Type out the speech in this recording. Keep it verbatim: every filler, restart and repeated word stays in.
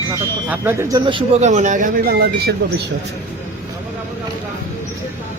আপনাদের জন্য শুভকামনা, আগামী বাংলাদেশের ভবিষ্যৎ।